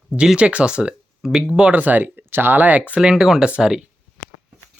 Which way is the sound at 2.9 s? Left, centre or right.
Centre.